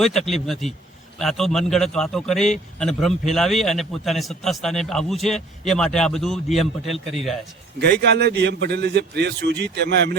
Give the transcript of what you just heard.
કોઈ તકલીફ નથી. આ તો મનગઢત વાતો કરી અને ભ્રમ ફેલાવી અને પોતાને સત્તા સ્થાને આવવું છે, એ માટે આ બધું ડીએમ પટેલ કરી રહ્યા છે. ગઈકાલે ડીએમ પટેલે જે પ્રેસ યોજી તેમાં એમણે